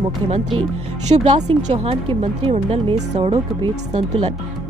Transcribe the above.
मुख्यमंत्री शिवराज सिंह चौहान के मंत्रिमंडल में सवर्णों के बीच संतुलन।